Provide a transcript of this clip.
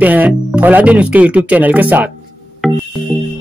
हैं फौलादी न्यूज़ के YouTube channel के साथ।